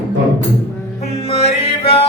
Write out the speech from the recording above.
ಮರಿಬ್ಯಾಡ.